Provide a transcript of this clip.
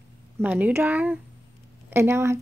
My new jar, and now I have